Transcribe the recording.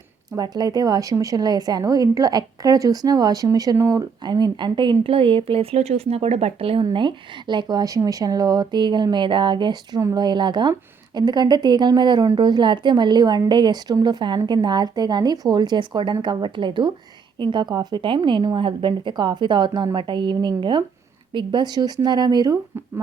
బట్టలు అయితే వాషింగ్ మిషన్లో వేసాను. ఇంట్లో ఎక్కడ చూసినా washing machine, I mean అంటే ఇంట్లో ఏ ప్లేస్లో చూసినా కూడా బట్టలే ఉన్నాయి. లైక్ వాషింగ్ మిషన్లో, తీగల మీద, గెస్ట్ రూమ్లో ఇలాగా. ఎందుకంటే తీగల మీద 2 రోజులు ఆరితే మళ్ళీ 1 డే గెస్ట్ రూమ్లో ఫ్యాన్ కింద ఆరితే కానీ ఫోల్డ్ చేసుకోవడానికి అవ్వట్లేదు. ఇంకా కాఫీ టైం, నేను మా హస్బెండ్ అయితే కాఫీ తాగుతున్నాం అనమాట evening. Big boss చూస్తున్నారా మీరు?